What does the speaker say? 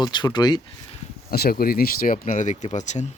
ছোটই, আশা করি নিশ্চয়ই আপনারা দেখতে পাচ্ছেন।